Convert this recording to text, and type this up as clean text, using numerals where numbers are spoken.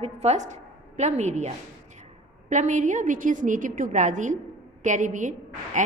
With first, Plumeria. Plumeria, which is native to Brazil, Caribbean and